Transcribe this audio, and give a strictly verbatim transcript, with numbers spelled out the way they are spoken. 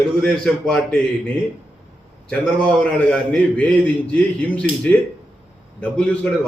తెలుగుదేశం పార్టీని, చంద్రబాబు నాయుడు గారిని వేధించి, హింసించి డబ్బులు తీసుకునే.